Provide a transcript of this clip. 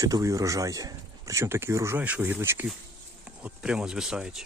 Чудовий урожай. Причому такий урожай, що гілочки от прямо звисають.